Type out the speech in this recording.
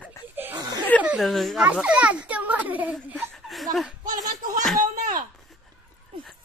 হাসতে হাসতে মরে। কলবার তো হলো না।